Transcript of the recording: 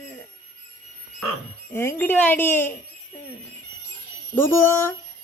Ngidi Vadi ബുബു.